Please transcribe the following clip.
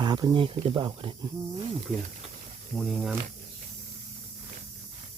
ขาเพิ่นใหญ่ขึ้นจะบ่เอาก็ได้ พี่นะหมูนี่งาม